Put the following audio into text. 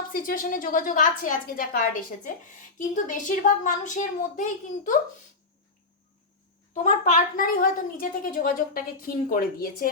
সিচুয়েশনে যোগাযোগ আছে, আজকে যা কার্ড এসেছে, কিন্তু বেশিরভাগ মানুষের মধ্যেই কিন্তু তোমার পার্টনারই হয়তো নিজে থেকে যোগাযোগটাকে ক্ষীণ করে দিয়েছে।